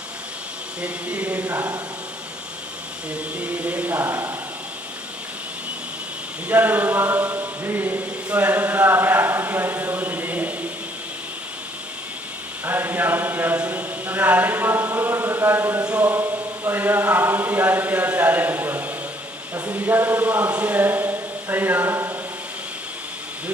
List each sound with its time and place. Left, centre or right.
0.8 s speech: right
3.3 s speech: right
6.5 s a sound: right
12.6 s speech: right
15.2 s chant: right
15.9 s music: right
16.1 s chant: right
19.6 s speech: right